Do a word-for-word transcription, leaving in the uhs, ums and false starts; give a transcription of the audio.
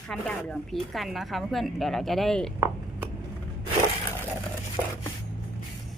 คำด่างเหลืองพีคกันนะคะเพื่อนๆเดี๋ยวเราจะได้